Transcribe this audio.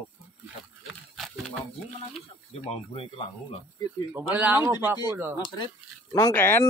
Mambu menangis. Dia mampu nih kelangu lah. Langu paku lho. Nang ken.